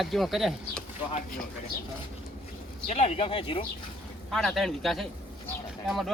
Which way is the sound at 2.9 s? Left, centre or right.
Centre.